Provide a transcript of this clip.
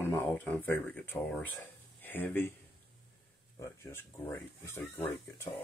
One of my all-time favorite guitars. Heavy, but just great. Just a great guitar.